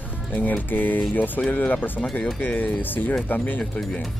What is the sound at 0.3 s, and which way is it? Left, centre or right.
Speech, left.